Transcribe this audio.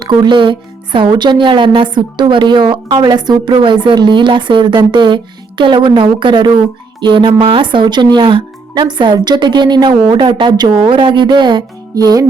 ಕೂಡಲೇ ಸೌಜನ್ಯಳನ್ನ ಸುತ್ತುವರಿಯೋ ಅವಳ ಸೂಪರ್ವೈಸರ್ ಲೀಲಾ ಸೇರಿದಂತೆ ಕೆಲವು ನೌಕರರು, ಏನಮ್ಮ ಸೌಜನ್ಯ, ನಮ್ ಸರ್ ಜೊತೆಗೆ ನಿನ್ನ ಓಡಾಟ ಜೋರಾಗಿದೆ, ಏನ್?